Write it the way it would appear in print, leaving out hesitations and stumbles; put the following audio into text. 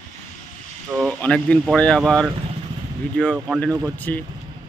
তো অনেক দিন পরে আবার ভিডিও কন্টিনিউ করছি।